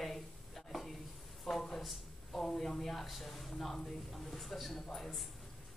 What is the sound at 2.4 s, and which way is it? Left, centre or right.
Speech, centre.